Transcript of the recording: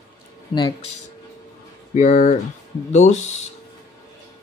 Next, we are those.